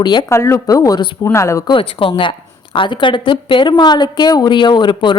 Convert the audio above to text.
கல்லுப்பு ஒரு ஸ்பூன் அளவுக்கு வச்சுக்கோங்க. அதுக்கடுத்து பெருமாளுக்கே உரிய ஒரு பொருள்.